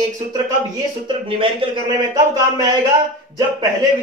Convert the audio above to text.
एक सूत्र कब, ये सूत्र न्यूमेरिकल करने में कब काम में आएगा, जब पहले।